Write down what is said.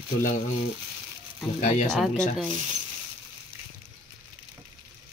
Ito lang ang Ang nakaya sa aga-aga, bulsa. Guys.